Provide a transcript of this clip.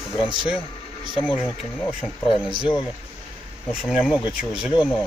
Погранцы с таможенниками, ну, в общем, правильно сделали. Потому что у меня много чего зеленого.